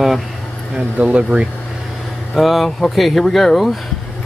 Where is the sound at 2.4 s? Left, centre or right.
Centre.